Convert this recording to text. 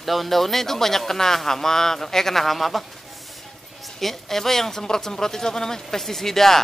Daun-daunnya itu banyak kena hama, kena hama apa? Apa yang semprot-semprot itu apa namanya? Pestisida.